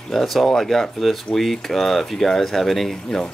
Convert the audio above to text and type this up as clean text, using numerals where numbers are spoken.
That's all I got for this week. If you guys have any,